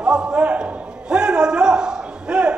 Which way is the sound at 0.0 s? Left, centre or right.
Centre.